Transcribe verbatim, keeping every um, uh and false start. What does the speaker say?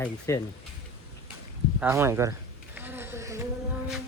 છે નહીં. આ શું કરે?